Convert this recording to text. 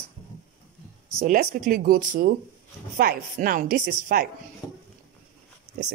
So let's quickly go to 5. Now this is 5. This